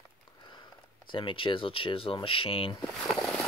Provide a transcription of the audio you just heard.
Semi-chisel, chisel, machine.